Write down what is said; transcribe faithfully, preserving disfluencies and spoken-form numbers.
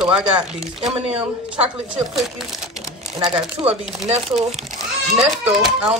So I got these M and M chocolate chip cookies, and I got two of these Nestlé, Nestlé, I don't